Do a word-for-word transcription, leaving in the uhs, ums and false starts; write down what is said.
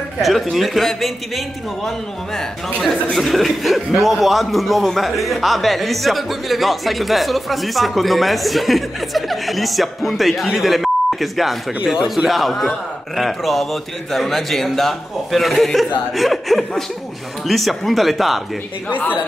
Girati, Nick. Perché è duemilaventi, nuovo anno, nuovo me. Nuovo anno, nuovo me. Ah beh, lì si appunta. No, sai cos'è? Lì secondo me si... Lì si appunta i chili delle m che sgancia, capito? Sulle auto. Riprovo a utilizzare un'agenda per organizzare. Ma scusa, ma lì si appunta le targhe. E questa è la